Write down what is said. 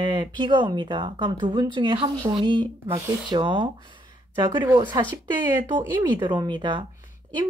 비가 옵니다. 그럼 두 분 중에 한 분이 맞겠죠. 자, 그리고 40대에 또 임이 들어옵니다. 임.